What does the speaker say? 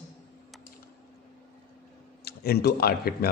Into 8 feet में।